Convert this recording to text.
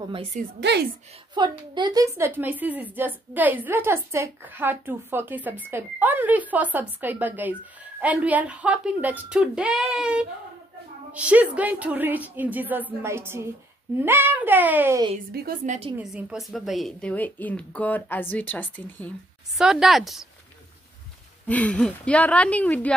For my sis, guys, for the things that my sis is just, guys, let us take her to 4K subscribe, only 4 subscriber, guys, and we are hoping that today she's going to reach in Jesus' mighty name, guys, because nothing is impossible, by the way, in God, as we trust in him. So Dad, you are running with your